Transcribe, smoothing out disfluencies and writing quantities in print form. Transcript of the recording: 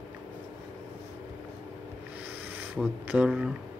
Footer.